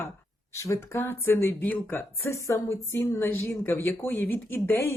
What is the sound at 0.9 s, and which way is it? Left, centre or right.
Speech, left.